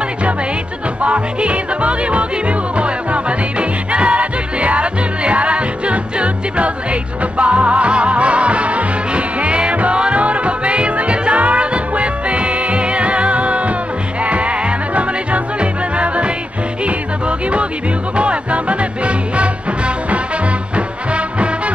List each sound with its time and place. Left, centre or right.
1.0 s music: right
18.1 s music: right
20.7 s music: right